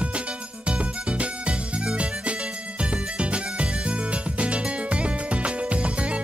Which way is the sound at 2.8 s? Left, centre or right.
Right.